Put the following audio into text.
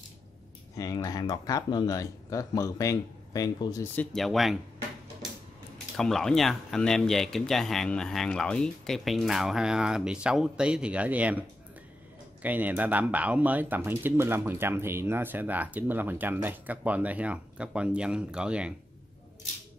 Hàng là hàng đọt tháp mọi người, có 10 phen, phen Fuji dạ quang, không lỗi nha. Anh em về kiểm tra hàng mà hàng lỗi cái phen nào bị xấu tí thì gửi đi em. Cây này đã đảm bảo mới tầm khoảng 95% thì nó sẽ là 95% đây, carbon đây thấy không, carbon dân rõ ràng.